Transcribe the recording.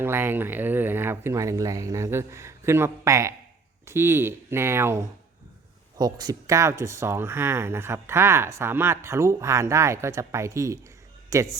แรงๆหน่อยเออนะครับ ขึ้นมาแรงๆนะก็ขึ้นมาแปะที่แนว 69.25 นะครับ ถ้าสามารถทะลุผ่านได้ก็จะไปที่